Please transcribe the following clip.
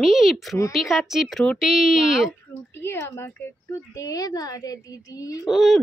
আমি ফ্রুটি খাচ্ছি, ফ্রুটি। ফ্রুটি আমাকে একটু দে না রে দিদি।